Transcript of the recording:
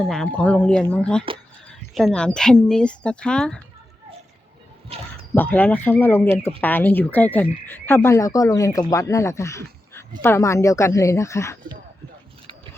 นามของโรงเรียนมั้งคะ สนามเทนนิสนะคะ บอกแล้วนะคะว่าโรงเรียนกับป่านี่อยู่ใกล้กัน ถ้าบ้านเราก็โรงเรียนกับวัดนั่นแหละค่ะ ประมาณเดียวกันเลยนะคะ